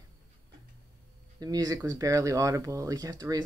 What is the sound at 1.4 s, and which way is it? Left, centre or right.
Speech, centre.